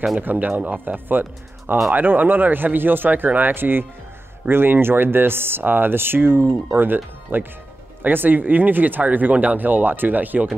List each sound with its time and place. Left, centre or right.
0.2 s speech: right